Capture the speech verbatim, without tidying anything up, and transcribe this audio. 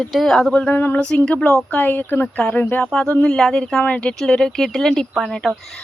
അതുപോലെ തന്നെ നമ്മൾ സിങ്ക് ബ്ലോക്കായി ഒക്കെ നിൽക്കാറുണ്ട്. അപ്പോൾ അതൊന്നും ഇല്ലാതിരിക്കാൻ വേണ്ടിയിട്ടുള്ളൊരു കിടിലൻ ടിപ്പാണ് കേട്ടോ.